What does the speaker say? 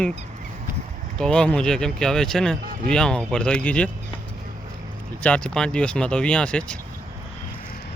તો વહમું છે, કેમ કે હવે છે ને વિયામાં ઉપર થઈ ગઈ છે. 4થી 5 દિવસમાં તો વિયાશે જ.